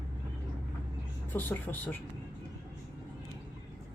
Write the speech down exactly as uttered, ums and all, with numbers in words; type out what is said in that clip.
Fosur fosur.